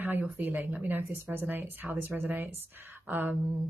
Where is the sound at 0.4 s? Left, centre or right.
Right.